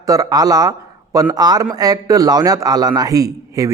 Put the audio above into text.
तर आला, पण आर्म ॲक्ट लावण्यात आला नाही. हे.